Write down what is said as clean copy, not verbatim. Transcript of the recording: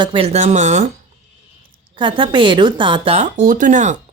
వెళ్దామా? కథ పేరు తాత ఊతునా.